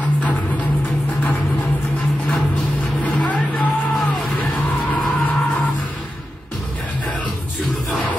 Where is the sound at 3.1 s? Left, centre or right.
Centre.